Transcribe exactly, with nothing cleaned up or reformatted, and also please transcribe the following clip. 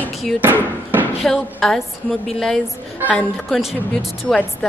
You to help us mobilize and contribute towards the